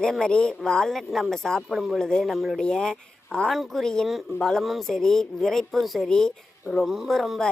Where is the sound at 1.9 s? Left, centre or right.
Centre.